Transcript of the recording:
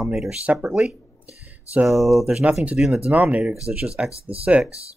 Denominator separately. So there's nothing to do in the denominator because it's just x to the 6.